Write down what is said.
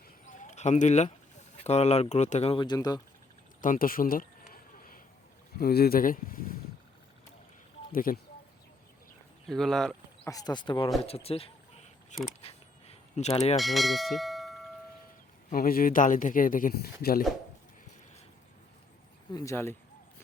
আলহামদুলিল্লাহ, করলার গ্রোথ এখনো পর্যন্ত অত্যন্ত সুন্দর। আমি যদি দেখাই, দেখেন এগুলার আস্তে আস্তে বড় হয়ে যাচ্ছে, জালি আসা শুরু করছে। আমি যদি ডালি দেখে, দেখেন জালি জালি।